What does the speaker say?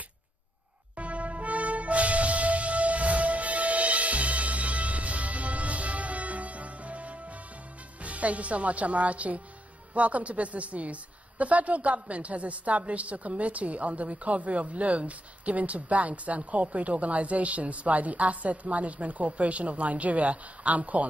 Thank you so much, Amarachi. Welcome to Business News. The federal government has established a committee on the recovery of loans given to banks and corporate organizations by the Asset Management Corporation of Nigeria, AMCON.